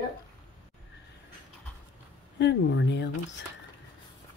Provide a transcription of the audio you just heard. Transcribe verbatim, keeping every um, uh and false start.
And more nails.